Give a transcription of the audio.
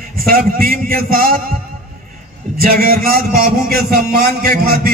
सब टीम के साथ जगन्नाथ बाबू के सम्मान के खातिर।